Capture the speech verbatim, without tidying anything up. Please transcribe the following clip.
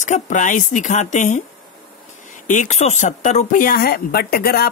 इसका प्राइस दिखाते हैं, एक सौ सत्तर रुपया है। बट अगर आप